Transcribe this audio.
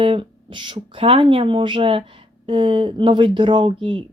szukania może nowej drogi.